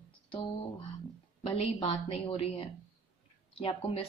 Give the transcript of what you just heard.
तो भले ही बात नहीं हो रही है या आपको मिस।